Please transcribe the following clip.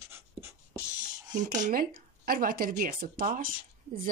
بنكمل 4 تربيع 16.